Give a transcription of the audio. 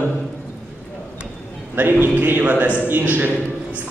На рівні Києва, десь інших.